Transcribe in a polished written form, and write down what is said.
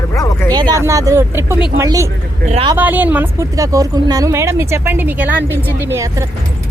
Kedarnath trip మీకు మళ్ళీ రావాలి అని మనస్ఫూర్తిగా కోరుకుంటున్నాను. మేడం మీరు చెప్పండి, మీకు ఎలా అనిపించింది మీ యాత్ర?